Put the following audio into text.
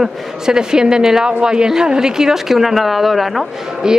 se defiende en el agua y en los líquidos que una nadadora, ¿no? Y